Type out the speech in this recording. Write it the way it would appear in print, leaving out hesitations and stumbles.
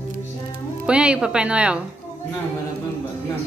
Põe aí o Papai Noel. Não, não.